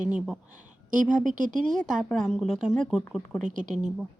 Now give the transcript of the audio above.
নিব। এইভাবে কেটে নিয়ে তারপর আমগুলোকে আমরা গোট গোট করে কেটে নিব।